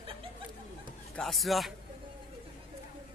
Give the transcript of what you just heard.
Ga·sua.